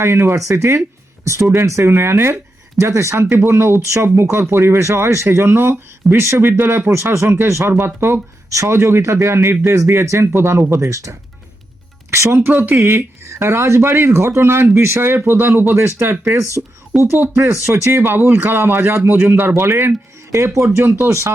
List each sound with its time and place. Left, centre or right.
0.0 s speech: right
3.8 s speech: right
12.1 s speech: right
16.6 s speech: centre
17.4 s speech: right
18.2 s speech: right